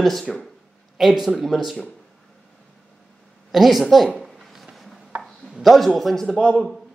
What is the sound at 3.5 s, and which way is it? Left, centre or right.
Speech, centre.